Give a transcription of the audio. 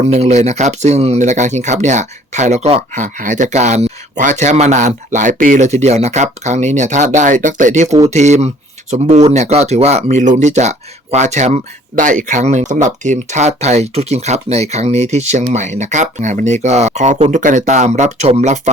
หนึ่งเลยนะครับ ซึ่งในรายการคิงคัพเนี่ยไทยเราก็ห่างหายจากการคว้าแชมป์มานานหลายปีเลยทีเดียวนะครับ ครั้งนี้เนี่ยถ้าได้นักเตะที่ full team สมบูรณ์เนี่ยก็ถือว่ามีลุ้นที่จะคว้าแชมป์ได้อีกครั้งหนึ่งสำหรับทีมชาติไทยชุดคิงคัพในครั้งนี้ที่เชียงใหม่นะครับงานวันนี้ก็ขอบคุณทุกการติดตามรับชมรับฟัง